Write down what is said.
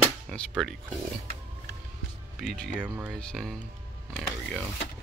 That's pretty cool. BGM Racing. There we go.